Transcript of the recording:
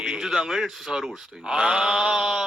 민주당을 수사하러 올 수도 있는 거예요. 아.